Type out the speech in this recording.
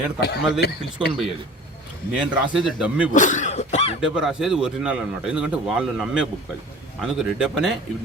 నేను కస్టమర్ దగ్గర పిలుచుకొని పోయేది. నేను రాసేది డమ్మీ బుక్, రెడ్డప్ప రాసేది ఒరిజినల్ అనమాట. ఎందుకంటే వాళ్ళు నమ్మే బుక్ అది. అందుకు రెడ్డప్పనే.